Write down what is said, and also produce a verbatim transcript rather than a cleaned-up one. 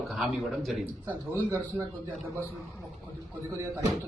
హామీ ఇవ్వడం జరిగింది. సార్, రోజులు గడుస్తున్న కొద్ది అద్దె బస్సులు కొద్ది కొద్ది కొద్దిగా తగ్గుతున్నాయి.